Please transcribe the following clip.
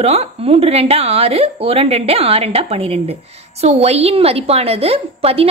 3 2 6, 1 2 6 2 12. So ஒய்யின் மதிப்பானது 14.